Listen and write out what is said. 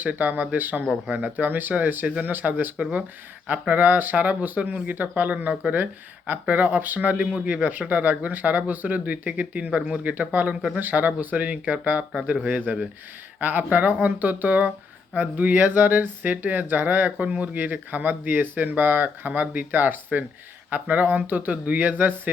সেটা আমাদের সম্ভব হয় না। তো আমি সেজন্য সাজেস্ট করব, আপনারা সারা বছর মুরগিটা পালন না করে আপনারা অপশনালি মুরগির ব্যবসাটা রাখবেন। সারা বছরে 2 থেকে 3 বার মুরগিটা পালন করবেন, সারা বছরের ইনকামটা আপনাদের হয়ে যাবে। আপনারা অন্তত 2000-এর সেটে যারা এখন মুরগির খামার দিয়েছেন বা খামার দিতে আসছেন, আপনারা অন্তত 2000 সেট।